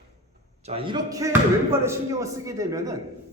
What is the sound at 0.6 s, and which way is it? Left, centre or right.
A man's voice, centre.